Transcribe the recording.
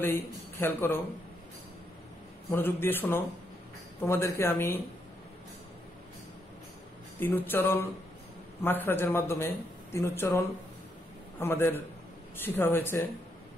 খেয়াল করো, মনোযোগ দিয়ে শোনো। তোমাদেরকে আমি তিন উচ্চারণ মাখরাজের মাধ্যমে তিন উচ্চারণ আমাদের শেখা হয়েছে।